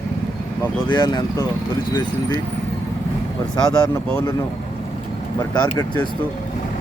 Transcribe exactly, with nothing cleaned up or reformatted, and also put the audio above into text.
మా హృదయాలను ఎంతో తొలిచివేసింది. మరి సాధారణ పౌరులను మరి టార్గెట్ చేస్తూ.